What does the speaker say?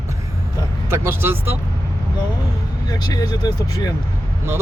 Tak. Tak masz często? No, jak się jedzie, to jest to przyjemne. No.